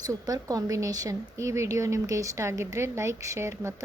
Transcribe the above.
Super combination. ಈ video ನಿಮಗೆ ಇಷ್ಟ ಆಗಿದ್ದರೆ ಲೈಕ್, ಶೇರ್ ಮತ್ತು.